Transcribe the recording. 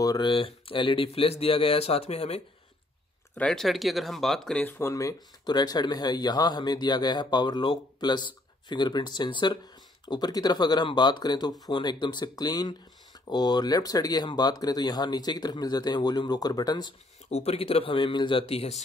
और LED flash दिया गया है साथ में हमें। राइट साइड की अगर हम बात करें इस फ़ोन में तो राइट साइड में है यहाँ हमें दिया गया है power lock plus fingerprint sensor. ऊपर की तरफ अगर हम बात करें तो फ़ोन एकदम से क्लीन। और लेफ्ट साइड की हम बात करें तो यहाँ नीचे की तरफ मिल जाते हैं volume rocker buttons. ऊपर की तरफ हमें मिल जाती है।